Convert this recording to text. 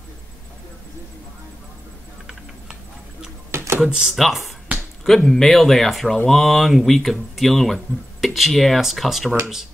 Good stuff. Good mail day after a long week of dealing with bitchy ass customers.